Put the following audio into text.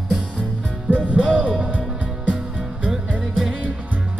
Propose. And again.